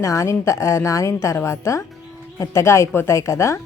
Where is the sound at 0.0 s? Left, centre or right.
Left.